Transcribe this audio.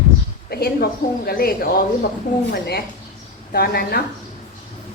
ไปเห็นบักฮุงกับเลขก็ออกอยู่บักฮุงเหมือนไหม ตอนนั้นเนาะ